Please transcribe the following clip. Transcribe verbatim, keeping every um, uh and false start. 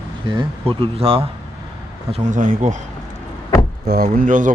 예, 그것도 다, 다 정상이고. 자, 운전석.